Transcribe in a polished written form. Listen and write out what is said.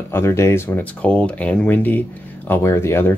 Other days when it's cold and windy, I'll wear the other.